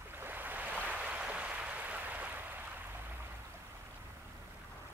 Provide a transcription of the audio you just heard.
(no speech)